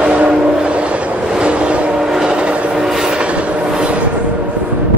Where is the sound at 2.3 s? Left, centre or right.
Right.